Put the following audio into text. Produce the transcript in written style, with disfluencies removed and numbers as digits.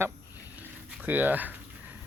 เผื่อ